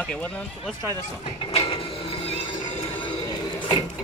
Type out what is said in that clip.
Okay, well then let's try this one. There you go.